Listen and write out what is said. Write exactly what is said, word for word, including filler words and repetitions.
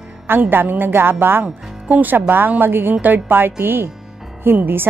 Ang daming nag-aabang kung siya ba ang magiging third party. Hindi sa